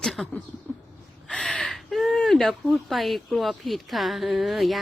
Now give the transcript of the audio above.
จำ เดี๋ยวพูดไปกลัวผิดค่ะ